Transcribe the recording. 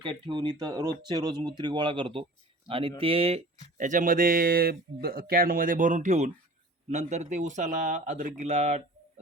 ठेवून इथं रोजचे रोज मुत्री गोळा करतो आणि ते याच्यामध्ये कॅनमध्ये भरून ठेवून नंतर ते उसाला, अद्रकीला.